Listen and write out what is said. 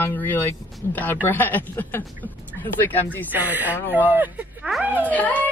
Hungry, like bad breath. It's like empty stomach. I don't know why. Hi.